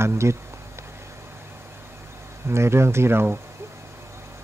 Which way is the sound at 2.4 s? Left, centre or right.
Right.